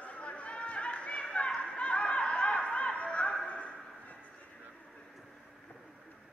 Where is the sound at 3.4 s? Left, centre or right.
Left.